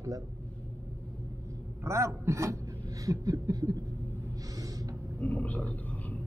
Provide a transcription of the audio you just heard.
Claro. Raro. No me sale.